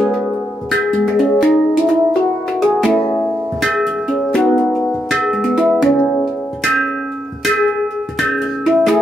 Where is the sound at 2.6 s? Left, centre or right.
Centre.